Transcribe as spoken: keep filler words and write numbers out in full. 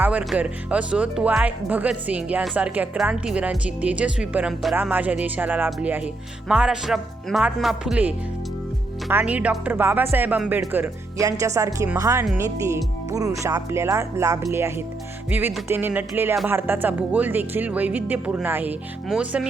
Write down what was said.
सावरकर असोत वा भगतसिंग यांसारख्या क्रांतीवीरांची तेजस्वी परंपरा माझ्या देशाला लाभली आहे. महाराष्ट्र महात्मा फुले आणि डॉक्टर बाबासाहेब आंबेडकर यांच्यासारखे महान नेते पुरुष आपल्याला लाभले आहेत. विविधतेने नटलेल्या भारताचा भूगोल देखील वैविध्यपूर्ण आहे. मोसमी.